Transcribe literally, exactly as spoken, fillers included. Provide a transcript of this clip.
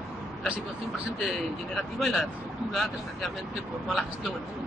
La situación presente ye negativa y la futura, desgraciadamente, por mala gestión en.